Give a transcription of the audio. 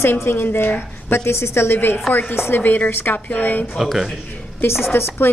Same thing in there, but this is the fortis levator scapulae. Okay. This is the